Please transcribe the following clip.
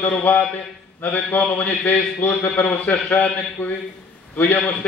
Дарувати на виконування цієї служби первосвященникові, Твоєму.